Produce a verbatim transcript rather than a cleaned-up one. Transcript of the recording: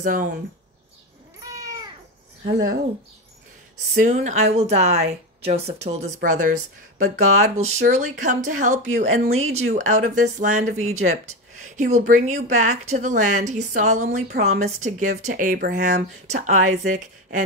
Own. Hello. Soon I will die, Joseph told his brothers, but God will surely come to help you and lead you out of this land of Egypt. He will bring you back to the land he solemnly promised to give to Abraham, to Isaac, and